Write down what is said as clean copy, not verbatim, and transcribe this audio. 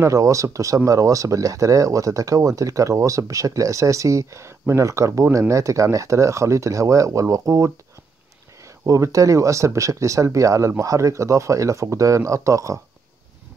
الرواسب تسمى رواسب الاحتراق، وتتكون تلك الرواسب بشكل أساسي من الكربون الناتج عن احتراق خليط الهواء والوقود، وبالتالي يؤثر بشكل سلبي على المحرك إضافة إلى فقدان الطاقة.